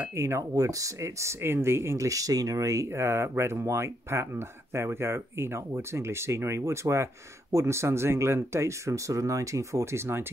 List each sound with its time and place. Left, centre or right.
0.1 s speech: right
2.9 s speech: right